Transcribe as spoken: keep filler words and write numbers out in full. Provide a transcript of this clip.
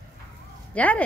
जा रे।